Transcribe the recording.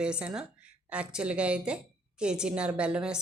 వేసాను. యాక్చువల్గా అయితే కేజీన్నర బెల్లం.